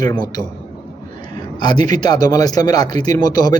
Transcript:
মতো। আদি পিতা আদম আলাইহিস সালামের আকৃতির মতো হবে।